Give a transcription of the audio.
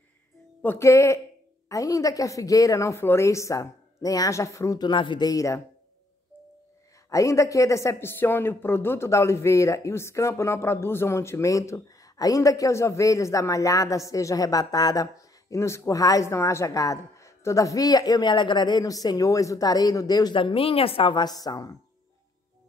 Porque ainda que a figueira não floresça, nem haja fruto na videira, ainda que decepcione o produto da oliveira e os campos não produzam mantimento, ainda que as ovelhas da malhada sejam arrebatadas e nos currais não haja gado, todavia eu me alegrarei no Senhor, exultarei no Deus da minha salvação.